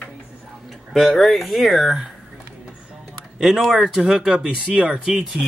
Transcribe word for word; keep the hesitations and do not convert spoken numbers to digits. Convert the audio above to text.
But right here, in order to hook up a C R T T